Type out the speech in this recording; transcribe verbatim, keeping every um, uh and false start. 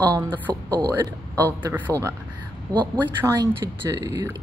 On the footboard of the reformer. What we're trying to do